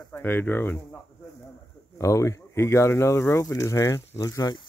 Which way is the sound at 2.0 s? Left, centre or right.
Left.